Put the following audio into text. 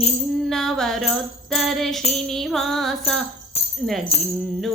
ನಿನ್ನವರೊದ್ದರೆ Srinivasa, ನನಗಿನ್ನು.